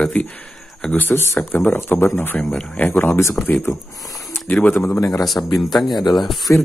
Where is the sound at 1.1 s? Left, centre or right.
Left.